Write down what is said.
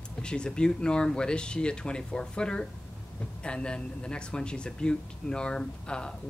She's a Beaut Norm. What is she? A 24-footer. And then the next one, she's a Beaut Norm.